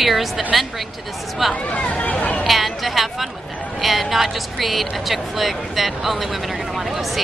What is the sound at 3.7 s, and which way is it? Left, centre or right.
Speech, centre.